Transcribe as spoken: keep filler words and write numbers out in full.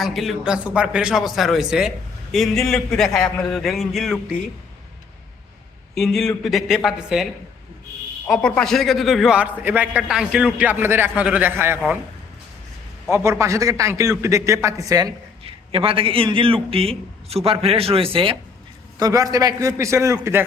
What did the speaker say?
টাঙ্কির লুকটা super fresh অবস্থায় রয়েছে। ইঞ্জিন লুকটি দেখায় আপনাদের যদি, ইঞ্জিন লুকটি ইঞ্জিন লুকটি দেখতেই পাচ্ছেন। অপর পাশে থেকে যদি ভিউয়ার্স, এবার একটা টাঙ্কির লুকটি আপনাদের এক নজরে দেখায়। এখন অপর পাশে থেকে টাঙ্কির লুকটি দেখতে পাচ্ছেন। এবার থেকে ইঞ্জিন লুকটি সুপার ফ্রেশ রয়েছে। তো ভিউয়ার্স, এবার একটু পিছনের লুকটি দেখ।